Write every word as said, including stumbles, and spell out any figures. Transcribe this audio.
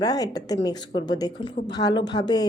এটাতে মিক্স করব। দেখুন, খুব ভালোভাবে।